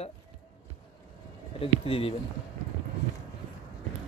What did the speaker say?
এটা গিফট দিয়ে দিবেন।